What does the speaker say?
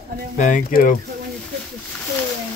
Thank you. When you put the screw in.